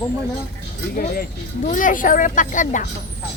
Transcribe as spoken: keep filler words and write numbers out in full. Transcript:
দুলের শহরের পাকা দাম।